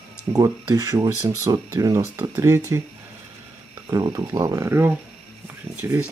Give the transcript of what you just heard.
Год 1893. Такой вот двуглавый орел. Очень интересный.